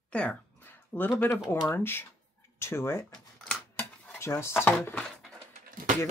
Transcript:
There, a little bit of orange to it, just to give